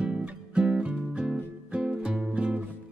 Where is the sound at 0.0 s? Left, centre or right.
Right.